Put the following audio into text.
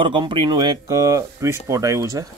કંપનીનું એક twist pot આવ્યું છે.